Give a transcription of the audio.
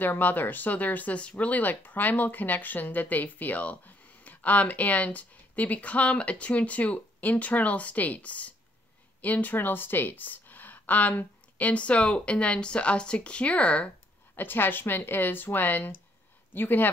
Their mother. So there's this really like primal connection that they feel. And they become attuned to internal states. And then a secure attachment is when you can have